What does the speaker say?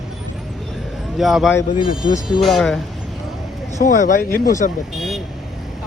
જા ભાઈ બધીને જ્યુસ પીવડાવે. શું હે ભાઈ? લીંબુ શરબત.